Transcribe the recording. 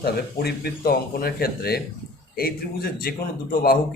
হবে পরিবৃত্ত অঙ্কনের ক্ষেত্রে এই ত্রিভুজের যে কোনো দুটো বাহু।